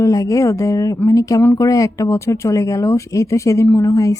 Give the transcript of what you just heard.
লাগে ওদের, মানে কেমন করে একটা বছর চলে গেল। এই তো সেদিন মনে হয়।